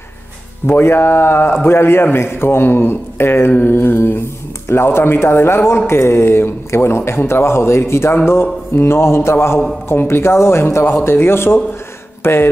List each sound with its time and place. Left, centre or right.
0.7 s a man's voice: left